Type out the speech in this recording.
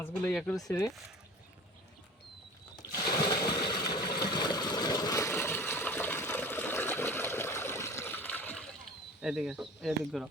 মাছগুলো ইয়ে করে ছেড়ে। এদিকে এদিক ঘোরো।